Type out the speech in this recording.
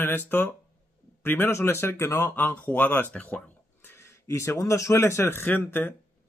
Esto, primero suele ser que no han jugado a este juego. Y segundo, suele ser gente.